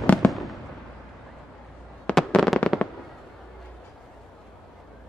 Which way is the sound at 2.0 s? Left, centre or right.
Centre.